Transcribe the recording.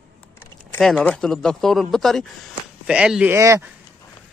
فأنا رحت للدكتور البيطري فقال لي إيه؟